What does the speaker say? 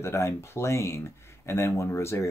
That I'm playing, and then when Rosaria